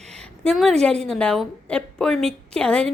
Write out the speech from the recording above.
നിങ്ങൾ വിചാരിക്കുന്നുണ്ടാവും എപ്പോഴും അതായത്.